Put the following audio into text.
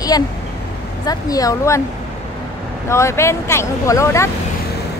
Yên rất nhiều luôn. Rồi bên cạnh của lô đất.